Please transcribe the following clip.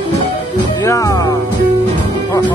Ja.